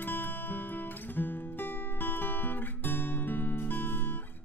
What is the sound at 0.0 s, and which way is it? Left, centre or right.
Music, left.